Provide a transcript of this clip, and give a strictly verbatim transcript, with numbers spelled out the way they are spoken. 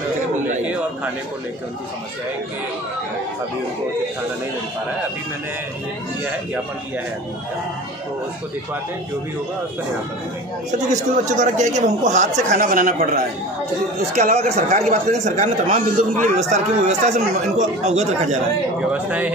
को लेके और खाने को लेके उनकी समस्या है कि अभी उनको उचित खाना नहीं मिल पा रहा है। अभी मैंने ये दिया है, ज्ञापन दिया है अभी उनका, तो उसको दिखवाते हैं, जो भी होगा उसका निराकरण करेंगे। सर, जो स्कूल बच्चों द्वारा क्या है कि अब हमको हाथ से खाना बनाना पड़ रहा है, तो उसके अलावा अगर सरकार की बात करें, सरकार ने तमाम बिंदु उनके लिए व्यवस्था रखी, वो व्यवस्था से इनको अवगत रखा जा रहा है। व्यवस्थाएं।